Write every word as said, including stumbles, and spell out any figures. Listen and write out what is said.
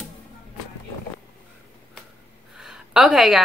Okay, guys.